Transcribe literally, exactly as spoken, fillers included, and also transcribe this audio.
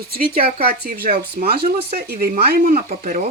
Суцвіття акації вже обсмажилося і виймаємо на паперовий.